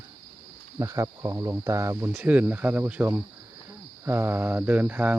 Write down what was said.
นะครับของหลวงตาบุญชื่นนะครับท่านผู้ชม เดินทาง